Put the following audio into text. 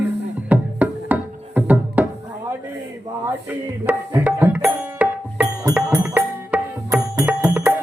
வாடி வாடி.